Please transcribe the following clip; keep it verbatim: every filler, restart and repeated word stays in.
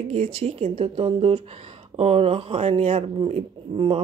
গিয়েছি, কিন্তু তন্দুর হয়নি আর।